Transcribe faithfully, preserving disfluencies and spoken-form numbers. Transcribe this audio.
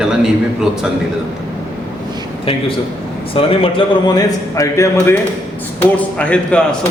त्याला नेहमी प्रोत्साहन दिलं जातं. Thank you sir. सरांनी म्हटल्याप्रमाणेच I T आयमध्ये स्पोर्ट्स आहेत का असं.